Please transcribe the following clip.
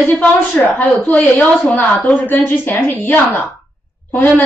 习方式还有作业要求呢，都是跟之前是一样的。同学们。